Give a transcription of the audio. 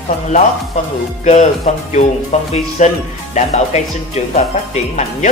Phân lót, phân hữu cơ, phân chuồng, phân vi sinh, đảm bảo cây sinh trưởng và phát triển mạnh nhất.